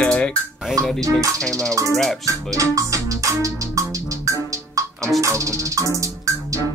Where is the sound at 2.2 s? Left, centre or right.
Right.